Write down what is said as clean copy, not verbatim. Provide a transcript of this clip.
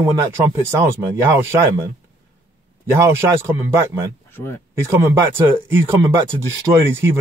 When that trumpet sounds, man, Yahawashi, man. Yahawashi's coming back, man. That's right. He's coming back to destroy these heathen.